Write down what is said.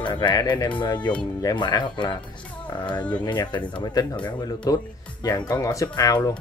Là rẻ để anh em dùng giải mã hoặc là dùng nghe nhạc từ điện thoại máy tính hoặc gắn với Bluetooth. Dàn có ngõ sub out luôn.